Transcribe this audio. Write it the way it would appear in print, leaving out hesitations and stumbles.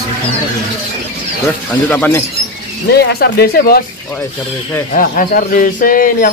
Terus lanjut apa nih? Ini SRDC, Bos. Oh, SRDC. Ya, SRDC ini yang